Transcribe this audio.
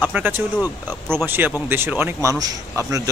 আপনার কাছে হলো প্রবাসী এবং দেশের অনেক মানুষ আপনার।